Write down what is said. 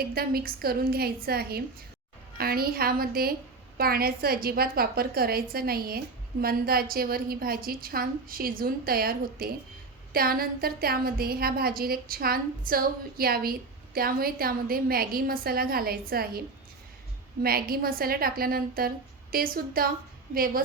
एकदा मिक्स करून घ्यायचं आहे आणि ह्यामध्ये पाण्याचा अजिबात वापर करायचा नाही आहे. मंद आचेवर ही भाजी छान शिजून तयार होते. त्यानंतर त्यामध्ये ह्या भाजीला एक छान चव यावी त्यामुळे त्यामध्ये मॅगी मसाला घालायचा आहे. मॅगी मसाला टाकल्यानंतर ते सुद्धा व्यवस्थित.